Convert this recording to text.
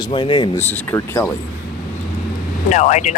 Is my name. This is Kurt Kelly. No, I do